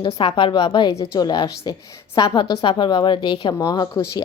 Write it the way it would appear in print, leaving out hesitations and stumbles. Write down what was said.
Suffer বাবা এই যে চলে আসছে। সাফা তো সাফার বাবার দেখে মহা খুশি।